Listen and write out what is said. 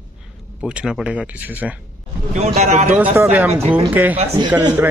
पूछना पड़ेगा किसी से। क्यों डरा रहे? दोस्तों अभी हम घूम के निकल रहे।